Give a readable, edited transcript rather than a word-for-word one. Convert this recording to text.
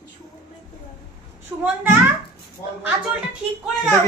সুমনদা, আঁচলটা ঠিক করে দাও।